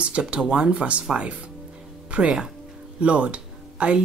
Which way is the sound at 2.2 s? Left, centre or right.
Right.